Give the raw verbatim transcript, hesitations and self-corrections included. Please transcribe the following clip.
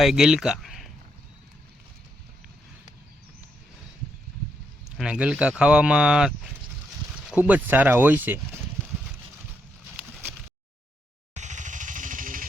ગલકા અને ગલકા ખાવામાં ખૂબ જ સારા હોય છે.